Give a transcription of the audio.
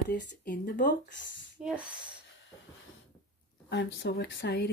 Is in the box. Yes. I'm so excited.